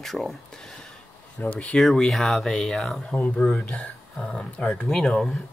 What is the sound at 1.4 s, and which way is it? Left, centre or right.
Speech, centre.